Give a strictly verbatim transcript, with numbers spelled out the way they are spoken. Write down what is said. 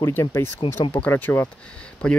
Kvůli těm pejskům v tom pokračovat. Podívejte.